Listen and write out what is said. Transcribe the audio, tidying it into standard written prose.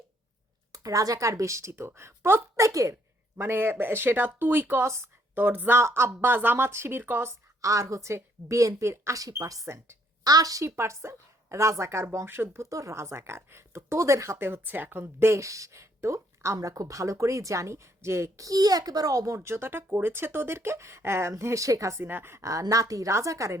রাজাকার বেষ্টিত প্রত্যেকের, মানে সেটা তুই কস, তোর যা আব্বা জামাত শিবির কস, আর হচ্ছে বিএনপির 80% রাজাকার বংশোদ্ভূত রাজাকার। তো তোদের হাতে হচ্ছে এখন দেশ। তো আমরা খুব ভালো করেই জানি যে কি একেবারে অমর্যাদাটা করেছে তোদেরকে শেখ হাসিনা নাতি রাজাকারের।